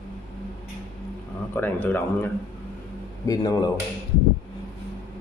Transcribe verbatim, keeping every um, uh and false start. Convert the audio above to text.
Đó, có đèn tự động nha, pin năng lượng.